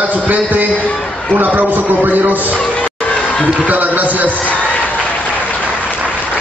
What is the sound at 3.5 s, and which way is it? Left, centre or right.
Speech, right.